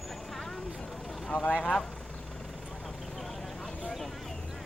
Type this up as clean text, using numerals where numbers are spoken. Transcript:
ออกอะไรครับ